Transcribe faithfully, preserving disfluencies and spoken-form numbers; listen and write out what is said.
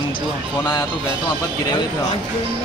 उनको फोन आया तो गए तो वहाँ पर गिरे हुए थे। वहाँ।